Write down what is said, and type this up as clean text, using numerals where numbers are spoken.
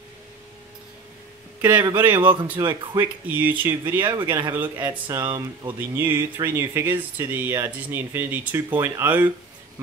G'day everybody and welcome to a quick YouTube video. We're going to have a look at three new figures to the Disney Infinity 2.0.